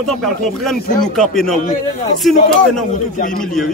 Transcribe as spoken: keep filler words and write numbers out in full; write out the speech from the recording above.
Pral konprann pou nou kanpe nan wout. Si nou kanpe nan wout, ou tou imilye.